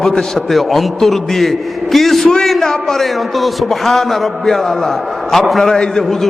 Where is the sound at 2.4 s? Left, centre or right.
Centre.